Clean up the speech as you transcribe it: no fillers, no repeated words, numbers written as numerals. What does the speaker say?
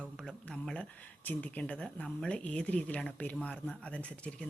ആകുമ്പോഴും നമ്മൾ ചിന്തിക്കേണ്ടത് നമ്മൾ ഏത് രീതിയിലാണോ പെരുമാറുന്നത് അതനുസരിച്ചിരിക്കും.